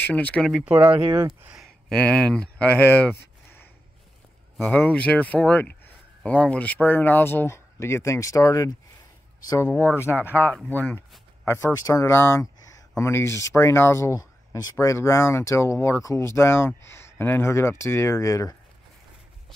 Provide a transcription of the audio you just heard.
It's going to be put out here, and I have the hose here for it, along with a sprayer nozzle to get things started. So the water's not hot when I first turn it on. I'm going to use a spray nozzle and spray the ground until the water cools down, and then hook it up to the irrigator.